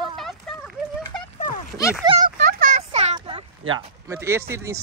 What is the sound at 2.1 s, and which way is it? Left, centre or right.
Speech, centre.